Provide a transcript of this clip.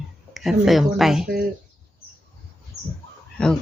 ก็เสริมไป โอ